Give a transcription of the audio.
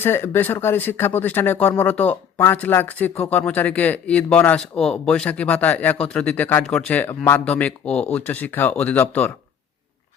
বেসরকারি শিক্ষা প্রতিষ্ঠানে কর্মরত 5 লাখ শিক্ষক কর্মচারীকে ঈদ বোনাস ও বৈশাখী ভাতা একত্র দিতে কাজ করছে মাধ্যমিক ও উচ্চশিক্ষা অধিদপ্তর।